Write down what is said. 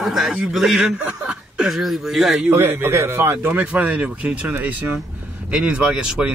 What that? You believe him? That's really believe him. You really made that up. Okay, fine. Don't make fun of Indian, but can you turn the AC on? Indian's about to get sweaty.